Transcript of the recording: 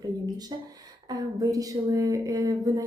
Приємніше. Вирішили.